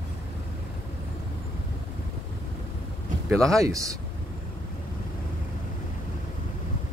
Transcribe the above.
Pela raiz.